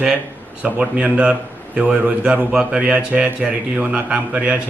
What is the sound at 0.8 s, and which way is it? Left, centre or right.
A man's voice, right.